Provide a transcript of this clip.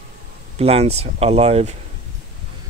Plants alive.